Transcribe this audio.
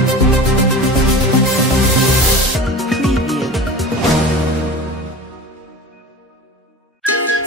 (no speech)